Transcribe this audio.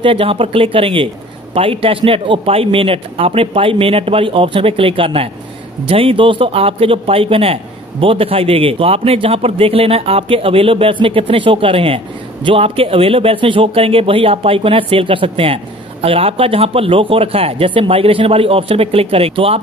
जहां पर क्लिक करेंगे पाई टेस्टनेट और पाई मेननेट, आपने पाई मेननेट वाली ऑप्शन पे क्लिक करना है। जहीं दोस्तों आपके जो पाई कॉइन है वो दिखाई देंगे। तो आपने जहां पर देख लेना है आपके अवेलेबल बैलेंस में कितने शो कर रहे हैं। जो आपके अवेलेबल बैलेंस में शो करेंगे वही आप पाई कॉइन है सेल कर सकते हैं। अगर आपका जहां पर लॉक हो रखा है, जैसे माइग्रेशन वाली ऑप्शन पे क्लिक करें तो आप।